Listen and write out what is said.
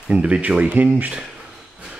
Individually hinged.